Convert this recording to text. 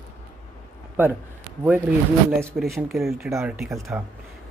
पर वो एक रीजनल एस्पिरेशन के रिलेटेड आर्टिकल था।